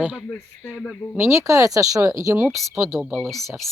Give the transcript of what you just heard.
Без тебе було. Мені кажеться, що йому б сподобалося.